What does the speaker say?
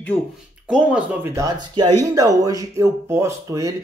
Com as novidades que ainda hoje eu posto ele.